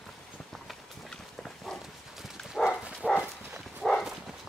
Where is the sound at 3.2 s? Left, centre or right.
Centre.